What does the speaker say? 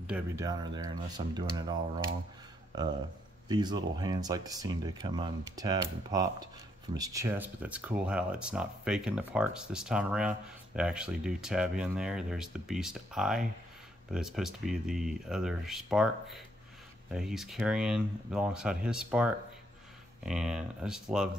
Debbie Downer there, unless I'm doing it all wrong. These little hands like to seem to come untabbed and popped from his chest, but that's cool how it's not faking the parts this time around. They actually do tab in there. There's the beast eye, but it's supposed to be the other spark that he's carrying alongside his spark. And I just love